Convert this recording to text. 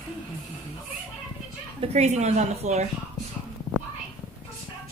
The crazy one's on the floor.